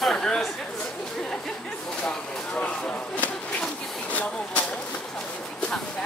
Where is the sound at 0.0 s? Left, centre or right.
Centre.